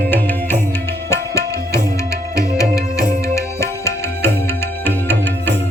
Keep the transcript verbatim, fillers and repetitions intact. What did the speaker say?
(no speech)